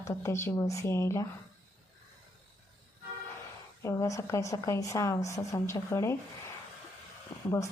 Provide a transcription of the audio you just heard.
त्याची बस यायला. एवढा सकाळी सकाळी 6 वाजताच आमच्याकडे बस.